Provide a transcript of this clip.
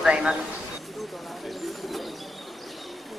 ざいます。